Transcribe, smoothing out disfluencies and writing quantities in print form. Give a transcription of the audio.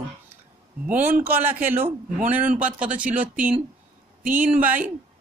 বোন কলা খেলো, বোনের অনুপাত কত ছিল? 3, 3 বাই।